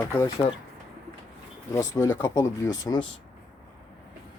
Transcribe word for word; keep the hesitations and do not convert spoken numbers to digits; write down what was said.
Arkadaşlar, burası böyle kapalı biliyorsunuz.